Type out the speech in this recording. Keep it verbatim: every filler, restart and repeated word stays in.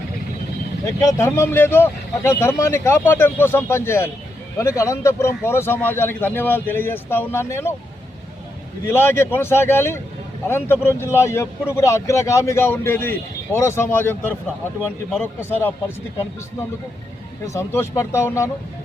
ఎక్కడ ధర్మం లేదో అక్కడ ధర్మాన్ని కాపాడటం కోసం పనిచేయాలి. కనుక అనంతపురం పౌర సమాజానికి ధన్యవాదాలు తెలియజేస్తా ఉన్నాను నేను. ఇది ఇలాగే కొనసాగాలి. అనంతపురం జిల్లా ఎప్పుడు కూడా అగ్రగామిగా ఉండేది పౌర సమాజం తరఫున. అటువంటి మరొక్కసారి ఆ పరిస్థితి కనిపిస్తున్నందుకు నేను సంతోషపడతా ఉన్నాను.